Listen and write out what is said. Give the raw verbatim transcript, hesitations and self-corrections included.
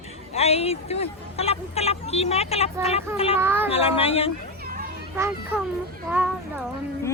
ไอ้จุ้ยกลับกลับขี่ม้ากลับกลับกลับมาแล้วมายัง Var kommer Malon?